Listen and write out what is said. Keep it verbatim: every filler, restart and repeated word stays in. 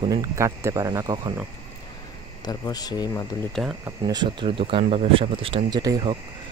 গুণিন কাটতে পারে না কখনো। তারপর সেই মাদুলিটা আপনি শত্রুর দোকান বা ব্যবসা প্রতিষ্ঠান যেটাই হোক।